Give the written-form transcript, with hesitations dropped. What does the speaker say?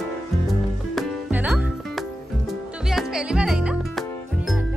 है ना? तू भी आज पहली बार आई ना?